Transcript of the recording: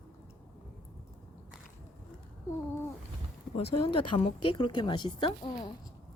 뭐 서희 혼자 다 먹게? 그렇게 맛있어? 응.